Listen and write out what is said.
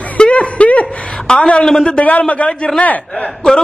Aan helnimanta dagaal magala jirnee.